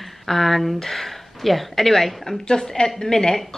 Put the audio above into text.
And yeah, anyway, I'm just at the minute.